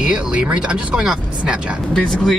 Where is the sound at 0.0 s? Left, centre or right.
Right.